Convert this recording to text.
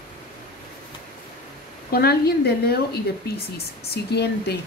Con alguien de Leo y de Piscis. Siguiente.